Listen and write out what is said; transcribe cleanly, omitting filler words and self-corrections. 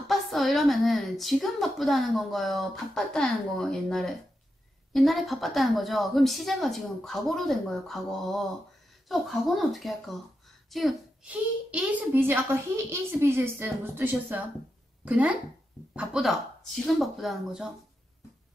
바빴어 이러면은 지금 바쁘다는 건가요? 바빴다는 거 옛날에. 옛날에 바빴다는 거죠. 그럼 시제가 지금 과거로 된 거예요. 과거. 저 과거는 어떻게 할까? 지금 he is busy. 아까 he is busy 했을 때는 무슨 뜻이었어요? 그는 바쁘다. 지금 바쁘다는 거죠.